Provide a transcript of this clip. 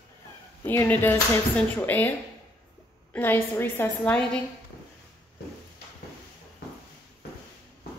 The unit does have central air. Nice recessed lighting.